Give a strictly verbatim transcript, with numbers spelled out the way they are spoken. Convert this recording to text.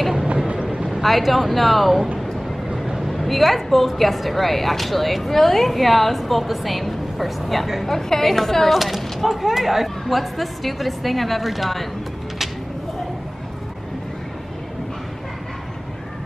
I don't know. You guys both guessed it right, actually. Really? Yeah, it was both the same person. Yeah. Okay. Okay, They know the so person. Okay. I What's the stupidest thing I've ever done?